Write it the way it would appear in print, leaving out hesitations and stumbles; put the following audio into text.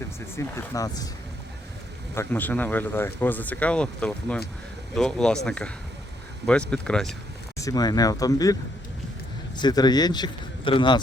77 15. Так машина виглядає. Кого зацікавило, телефонуємо до власника. Без підкрасів. Сімейний автомобіль. Citroенчик 13.